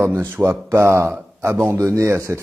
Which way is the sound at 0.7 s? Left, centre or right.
Right.